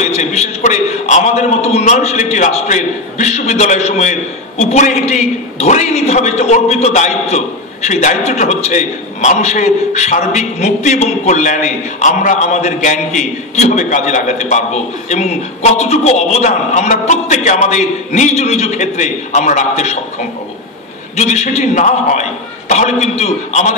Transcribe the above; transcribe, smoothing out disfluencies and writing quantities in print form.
রয়েছে, বিশেষ করে আমাদের মতো উন্নয়নশীল একটি রাষ্ট্রের বিশ্ববিদ্যালয় সমূহের উপরে এটি ধরেই নিতে হবে, এটা অর্পিত দায়িত্ব। সেই দায়িত্বটা হচ্ছে মানুষের সার্বিক মুক্তি এবং কল্যাণে আমরা আমাদের জ্ঞানকে কিভাবে কাজে লাগাতে পারবো এবং কতটুকু অবদান আমরা প্রত্যেকে আমাদের নিজ নিজ ক্ষেত্রে আমরা রাখতে সক্ষম হব। যদি সেটি না হয় তাহলে কিন্তু আমাদের